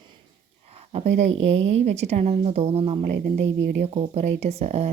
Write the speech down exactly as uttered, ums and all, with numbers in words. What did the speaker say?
അപ്പോൾ ഇത് A I വെച്ചിട്ടാണെന്ന് തോന്നുന്നു നമ്മൾ ഇതിന്റെ ഈ വീഡിയോ കോപ്പിറൈറ്റ്.